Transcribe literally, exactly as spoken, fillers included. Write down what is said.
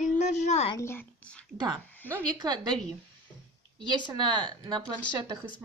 Жалятся. Да, ну, Вика, дави. Если она на планшетах и